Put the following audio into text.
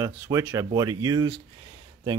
Switch. I bought it used. Then